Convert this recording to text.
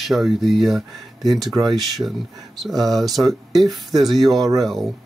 Show you the integration. So if there's a URL.